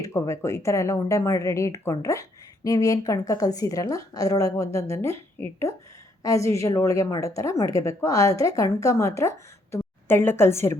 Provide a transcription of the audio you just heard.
ಇಟ್ಕೋಬೇಕು. ಈ ಥರ ಎಲ್ಲ ಉಂಡೆ ಮಾಡಿ ರೆಡಿ ಇಟ್ಕೊಂಡ್ರೆ ನೀವು ಏನು ಕಣ್ಕ ಕಲಸಿದ್ರಲ್ಲ ಅದರೊಳಗೆ ಒಂದೊಂದನ್ನೇ ಇಟ್ಟು ಆ್ಯಸ್ ಯೂಶ್ವಲ್ ಹೋಳಿಗೆ ಮಾಡೋ ಥರ ಮಾಡ್ಕೋಬೇಕು. ಆದರೆ ಕಣ್ಕ ಮಾತ್ರ ತುಂಬ ತೆಳ್ಳಗೆ ಕಲಸಿರ್ಬಾರ್ದು.